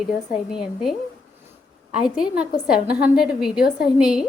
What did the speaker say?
Videos అయినాయండి. అయితే నాకు 700 వీడియోస్ అయినాయి.